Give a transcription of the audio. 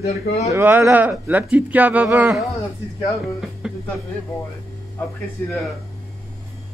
D'alcool. Voilà, la petite cave à vin. Voilà, la petite cave, tout à fait. Bon, ouais. Après, c'est la.